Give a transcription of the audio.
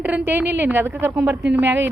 ಅಂತ ಏನಿಲ್ಲ ನಿನ್ಗೆ, ಅದಕ್ಕೆ ಕರ್ಕೊಂಬರ್ತೀನಿ ಮ್ಯಾಗ.